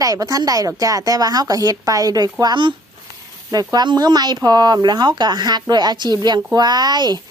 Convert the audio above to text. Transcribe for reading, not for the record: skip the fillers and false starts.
ได้บ่ทันได้ดอกจ้า แต่ว่าเฮาก็เฮ็ดไปด้วยความมือใหม่พร้อม แล้วเฮาก็ฮักด้วยอาชีพเลี้ยงควาย